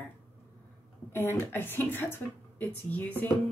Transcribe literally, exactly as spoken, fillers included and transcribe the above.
And I think that's what it's using.